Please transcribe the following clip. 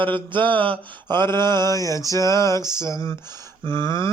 arayacaksın.